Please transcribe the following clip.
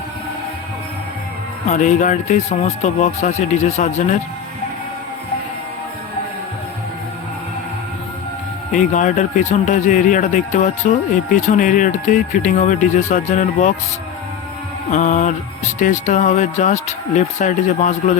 আর এই গাড়িতেই সমস্ত বক্স আছে ডিজে সার্জেনের। এই গাড়িটার পেছনটা যে এরিয়াটা দেখতে পাচ্ছ, এই পেছন এরিয়াটাতেই ফিটিং হবে ডিজে সার্জেনের বক্স। আর স্টেজটা হবে জাস্ট লেফট সাইডে যে বাঁশগুলো।